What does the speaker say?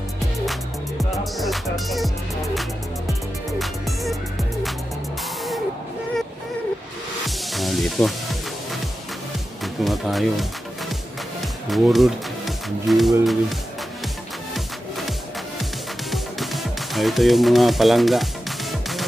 Dito. Dito nga tayo. World Jewelry. Ito yung mga palangga.